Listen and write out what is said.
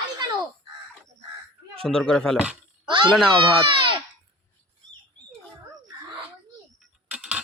সুন্দর করে ফেলো, তুলে নাও ভাত।